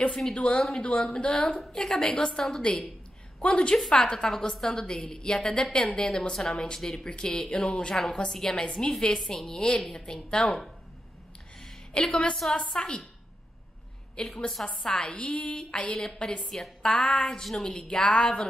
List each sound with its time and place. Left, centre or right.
0.4 s a woman's voice: left
3.3 s a woman's voice: left
7.9 s a woman's voice: centre
11.9 s a woman's voice: left
14.2 s a woman's voice: left